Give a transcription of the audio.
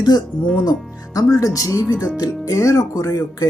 ഇത് മൂന്നും നമ്മളുടെ ജീവിതത്തിൽ ഏറെക്കുറെയൊക്കെ.